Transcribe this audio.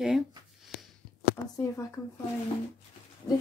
I'll see if I can find this.